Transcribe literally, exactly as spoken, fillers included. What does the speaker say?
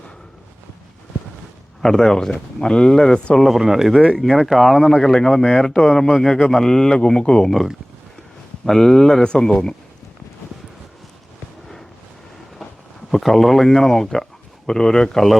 അടുത്ത colour chart നല്ല രസമുള്ള പ്രിന്റാണ് ഇത്. ഇങ്ങനെ കാണുന്ന കണക്കല്ല, നിങ്ങൾ നേരിട്ട് വരുമ്പോൾ നിങ്ങൾക്ക് നല്ല ഗുമുക്ക് തോന്നും, ഇതിൽ നല്ല രസം തോന്നും. അപ്പോൾ കളറുകൾ ഇങ്ങനെ നോക്കുക, ഓരോരോ കളർ.